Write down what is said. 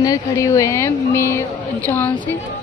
खड़े हुए हैं मैं जहाँ से।